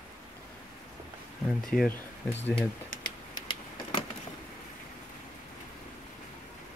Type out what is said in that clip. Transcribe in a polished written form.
And here is the head.